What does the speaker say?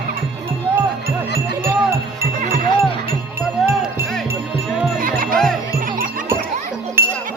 ஐயோ, ஐயோ, ஐயோ, அம்மாவே. ஐயோ.